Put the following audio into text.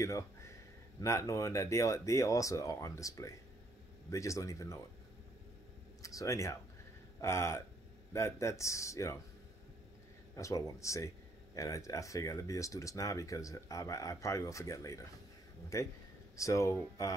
Not knowing that they also are on display. They just don't even know it. So anyhow, that's, you know, that's what I wanted to say. And I figure let me just do this now because I probably will forget later. Okay, so.